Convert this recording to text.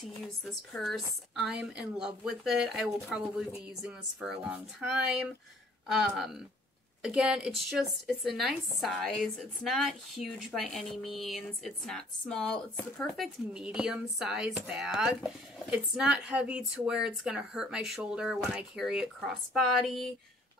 To use this purse. I'm in love with it. I will probably be using this for a long time. Again, it's a nice size. It's not huge by any means. It's not small. It's the perfect medium size bag. It's not heavy to where it's going to hurt my shoulder when I carry it crossbody.